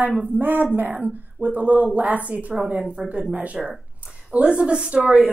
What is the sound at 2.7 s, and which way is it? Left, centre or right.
Speech, centre.